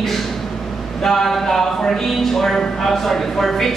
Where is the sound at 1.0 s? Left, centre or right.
Centre.